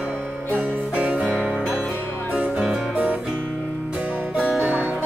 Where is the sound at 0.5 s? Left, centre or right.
Right.